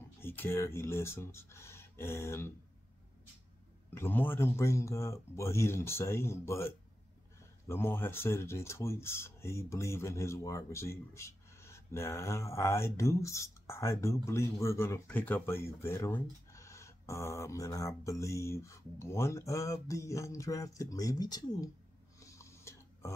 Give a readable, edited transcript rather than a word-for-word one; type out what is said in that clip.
He cares, he listens. And Lamar didn't bring up, well, he didn't say, but Lamar has said it in tweets. He believed in his wide receivers. Now, I do believe we're going to pick up a veteran. And I believe one of the undrafted, maybe two.